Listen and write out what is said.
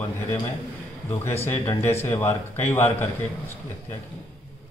अंधेरे में धोखे से डंडे से वार कई बार करके उसकी हत्या की।